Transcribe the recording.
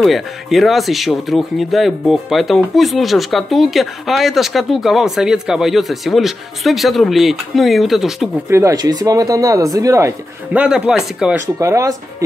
И раз еще вдруг, не дай бог. Поэтому пусть лучше в шкатулке, а эта шкатулка вам советская обойдется всего лишь 150 рублей. Ну и вот эту штуку в придачу. Если вам это надо, забирайте. Надо пластиковая штука раз.